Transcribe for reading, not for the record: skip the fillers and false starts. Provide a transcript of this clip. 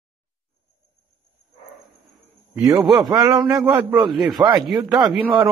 E eu vou falar um negócio pra você, faz dia tá vindo.